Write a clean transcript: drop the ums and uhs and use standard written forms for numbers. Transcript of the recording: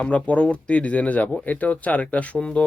আমরা পরবর্তী ডিজাইনে যাব। এটা হচ্ছে আরেকটা সুন্দর।